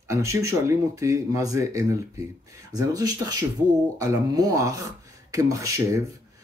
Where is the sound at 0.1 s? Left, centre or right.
Centre.